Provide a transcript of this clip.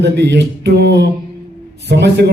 ಎಷ್ಟು ಸಮಸ್ಯೆಗಳು.